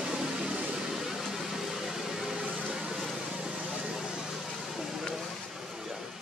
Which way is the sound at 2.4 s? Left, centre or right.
Right.